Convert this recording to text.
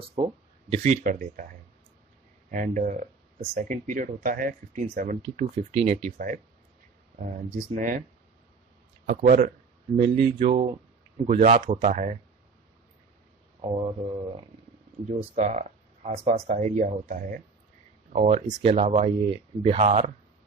उसको डिफीट कर देता है। And second period होता है 1570 टू 1585, जिसमें अकबर मेनली जो गुजरात होता है और जो उसका आसपास का एरिया होता है और इसके अलावा ये बिहार।